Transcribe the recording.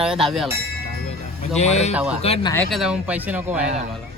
दहाव्याला. म्हणजे फुकट नाही का जाऊन पैसे नको वाया घालवायला.